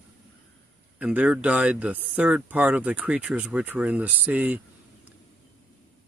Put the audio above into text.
And there died the third part of the creatures which were in the sea.